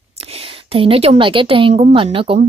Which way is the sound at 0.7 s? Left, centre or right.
Right.